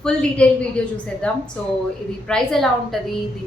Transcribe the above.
Full detail video చూసేద్దాం. So ఇది price ఎలా ఉంటుంది, దీని